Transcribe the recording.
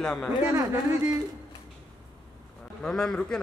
रुकिए ना जानवी जी। मैम रुकिए ना।